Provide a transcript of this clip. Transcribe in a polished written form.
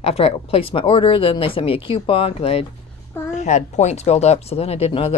After I placed my order, then they sent me a coupon because I had points built up. So then I did another